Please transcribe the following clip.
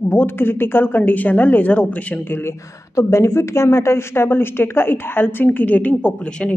बहुत critical condition है laser operation के लिए। तो बेनिफिट क्या मेटास्टेबल स्टेट का, it helps in creating population।